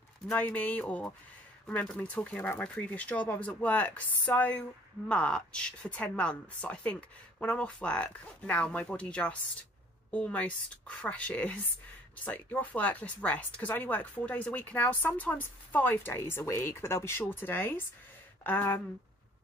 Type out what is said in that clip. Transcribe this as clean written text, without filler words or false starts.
Know me or remember me talking about my previous job, I was at work so much for 10 months. I think when I'm off work now, my body just almost crashes. Just like, you're off work, let's rest. Because I only work 4 days a week now, sometimes 5 days a week, but they'll be shorter days.